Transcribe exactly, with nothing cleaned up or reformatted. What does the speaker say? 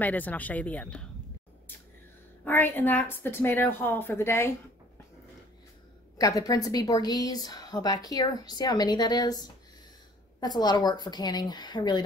Tomatoes, and I'll show you the end. All right, and that's the tomato haul for the day. Got the Principe Borghese all back here. See how many that is? That's a lot of work for canning. I really